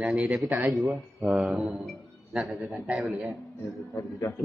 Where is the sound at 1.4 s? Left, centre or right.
Centre.